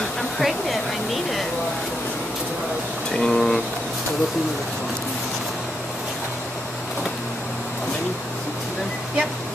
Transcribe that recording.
I'm pregnant. I need it. Ding. How many? 6 of them? Yep.